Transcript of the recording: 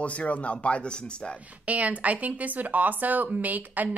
Bowl of cereal? No, buy this instead. And I think this would also make a